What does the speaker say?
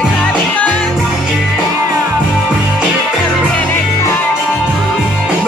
Having fun? Coming here next time?